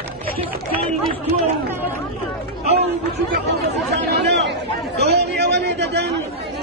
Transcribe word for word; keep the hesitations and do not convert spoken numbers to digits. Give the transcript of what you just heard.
شکستیان بیستووە و ئەو بچووکە خۆبەزلزانانە دەهۆڵی ئەوە لێ دەدەن.